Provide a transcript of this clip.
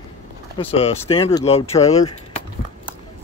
This is a standard load trailer.